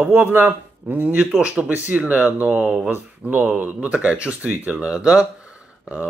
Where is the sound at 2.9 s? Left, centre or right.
Right.